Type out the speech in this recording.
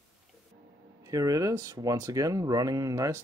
Here it is, once again, running nicely.